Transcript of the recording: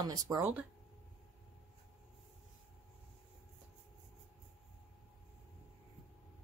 On this world.